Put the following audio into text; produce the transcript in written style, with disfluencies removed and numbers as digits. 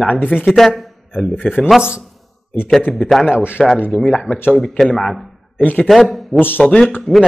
عندي في الكتاب، في النص الكاتب بتاعنا أو الشاعر الجميل أحمد شوقي بيتكلم عن الكتاب والصديق من.